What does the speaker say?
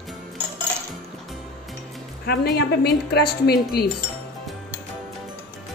हमने यहाँ पे mint, crushed mint leaves.